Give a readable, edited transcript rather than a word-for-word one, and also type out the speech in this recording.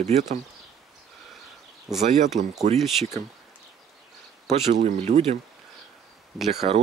Диабетом, заядлым курильщикам, пожилым людям для хорошего.